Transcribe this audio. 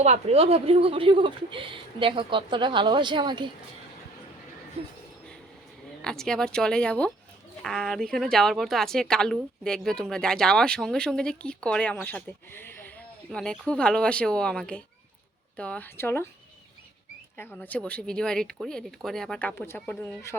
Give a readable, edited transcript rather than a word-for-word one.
ও বাপরে, ও বাপরে, ও বাপরে, ও বাপরে, দেখো কতটা ভালোবাসে আমাকে। আজকে আবার চলে যাব। আর এখানে যাওয়ার পর তো আছে কালু, দেখবে তোমরা যাওয়ার সঙ্গে সঙ্গে যে কি করে আমার সাথে, মানে খুব ভালোবাসে ও আমাকে। তো চলো এখন হচ্ছে বসে ভিডিও এডিট করি, এডিট করে আবার কাপড় চাপড় সব।